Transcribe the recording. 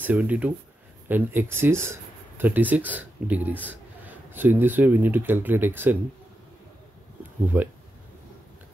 72 and x is 36 degrees. So in this way we need to calculate x and y.